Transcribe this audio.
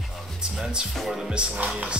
It's meant for the miscellaneous.